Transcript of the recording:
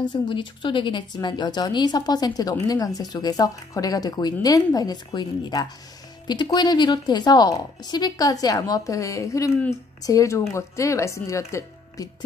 상승분이 축소되긴 했지만 여전히 4% 넘는 강세 속에서 거래가 되고 있는 바이낸스 코인입니다. 비트코인을 비롯해서 10위까지 암호화폐 흐름 제일 좋은 것들 말씀드렸듯.